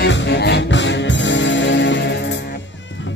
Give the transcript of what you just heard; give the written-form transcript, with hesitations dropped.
(no speech)